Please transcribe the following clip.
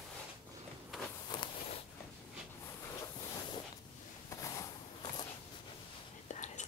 And that is